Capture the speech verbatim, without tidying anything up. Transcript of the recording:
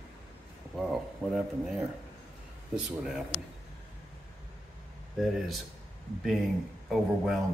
Wow, what happened there? This is what happened. That is being overwhelmed.